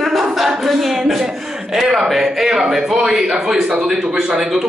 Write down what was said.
Non ho fatto niente. E vabbè, a voi è stato detto questo aneddoto.